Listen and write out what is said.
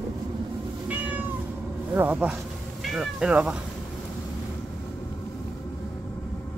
일로 와봐. 일로 와봐.